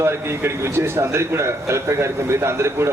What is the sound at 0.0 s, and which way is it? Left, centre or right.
A man's voice, right.